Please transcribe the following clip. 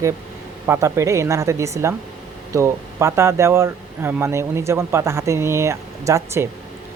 পাতা পেড়ে এনার হাতে দিয়েছিলাম। তো পাতা দেওয়ার মানে উনি যখন পাতা হাতে নিয়ে যাচ্ছে,